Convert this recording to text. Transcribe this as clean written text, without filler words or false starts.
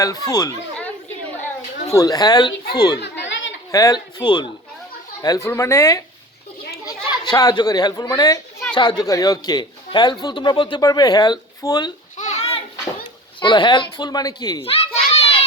Helpful, full, helpful, helpful, helpful মানে সাহায্যকারী, helpful মানে সাহায্যকারী। ওকে, হেল্পফুল তোমরা বলতে পারবে? হেল্পফুল বলো, হেল্পফুল মানে কি?